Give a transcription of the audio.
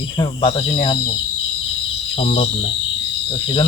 বাতাসে নিয়ে হাঁটবো? সম্ভব না। তো সেজন্য।